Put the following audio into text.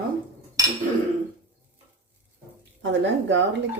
அதில் கார்லிக்.